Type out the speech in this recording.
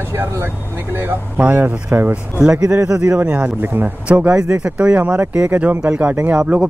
यार निकलेगा। 5000 subscribers. Lucky the 01 यहाँ लिखना है। सो गाइस देख सकते हो ये हमारा केक है जो हम कल काटेंगे। आप लोगों को।